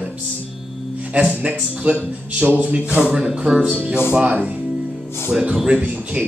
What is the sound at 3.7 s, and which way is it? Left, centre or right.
Speech, right.